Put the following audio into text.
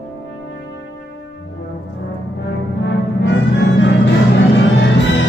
(no speech)